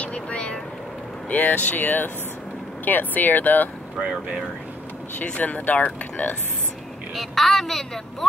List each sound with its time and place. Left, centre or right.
0.0 s speech: left
1.3 s speech: left
5.4 s speech: left
7.2 s a woman's voice: centre